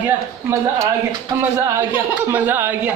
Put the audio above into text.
गया, मजा आ गया, मजा आ गया, मजा आ गया।